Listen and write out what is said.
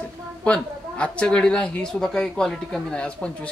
पण आजच्या घडीला ही सुद्धा काही क्वालिटी कमी नाही. आज 25.